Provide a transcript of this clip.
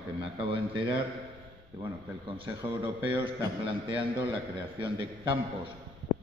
Que me acabo de enterar que, bueno, que el Consejo Europeo está planteando la creación de campos.